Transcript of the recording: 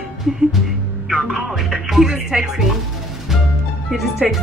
Your call has been He just texted me. He just texted.